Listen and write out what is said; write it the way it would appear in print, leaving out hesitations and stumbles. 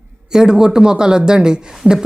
ఏడుపు కొట్టు మొక్కలు వద్దండి.